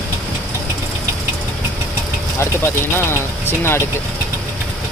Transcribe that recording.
அடுத்து பார்த்தீங்கன்னா சின்ன அடுக்கு.